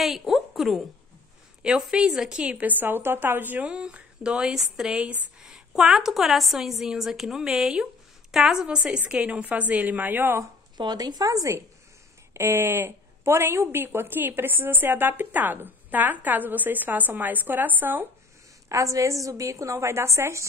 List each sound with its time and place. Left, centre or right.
0.0 s a sound: centre
1.6 s a woman's voice: centre
2.5 s a woman's voice: right
3.6 s speech: centre
4.9 s a woman's voice: right
5.4 s a woman's voice: centre; by 10.4 s right
11.0 s a woman's voice: right
12.4 s a woman's voice: right
18.7 s a woman's voice: right